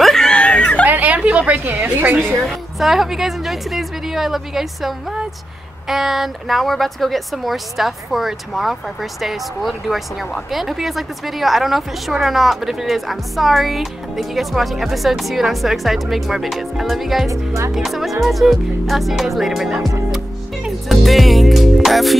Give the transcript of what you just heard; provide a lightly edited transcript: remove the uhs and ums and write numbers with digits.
And people breaking it. It's crazy. So I hope you guys enjoyed today's video. I love you guys so much. And now we're about to go get some more stuff for tomorrow for our first day of school to do our senior walk-in. I hope you guys like this video. I don't know if it's short or not, but if it is, I'm sorry. Thank you guys for watching episode 2, and I'm so excited to make more videos. I love you guys. Thank you so much for watching, and I'll see you guys later, my loves. To think.